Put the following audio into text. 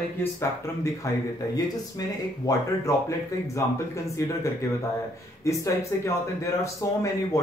ये स्पेक्ट्रम दिखाई देता है। ये जस्ट मैंने एक वाटर ड्रॉपलेट का एग्जांपल कंसीडर करके बताया है। इस टाइप से क्या होता है, there are so many.